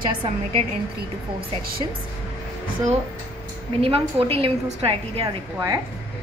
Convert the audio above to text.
Which are submitted in 3 to 4 sections. So minimum 14 lymph nodes criteria are required.